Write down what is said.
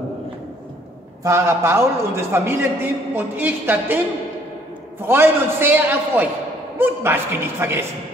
Pfarrer Paul und das Familienteam und ich, der Tim, freuen uns sehr auf euch. Mundmaske nicht vergessen.